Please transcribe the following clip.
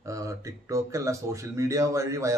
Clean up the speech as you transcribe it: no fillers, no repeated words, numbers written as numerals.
TikTok അല്ല, social media വഴി.